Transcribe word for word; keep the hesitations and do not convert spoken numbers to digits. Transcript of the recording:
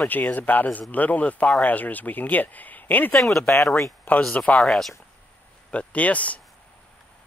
Is about as little a fire hazard as we can get. Anything with a battery poses a fire hazard. But this